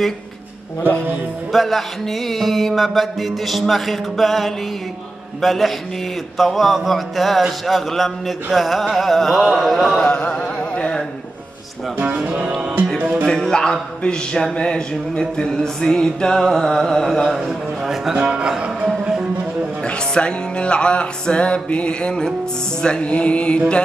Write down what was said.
بلحني ما بدي تشمخ قبالي، بلحني التواضع تاج أغلى من الذهب. بتلعب بالجماجم مثل زيدان، حسين العحسابي انت زيدان.